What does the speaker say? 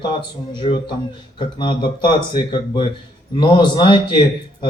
Он живет там как на адаптации, как бы. Но, знаете,